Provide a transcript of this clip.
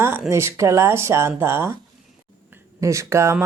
നിഷ്കള Shantha നിഷ്കാമ.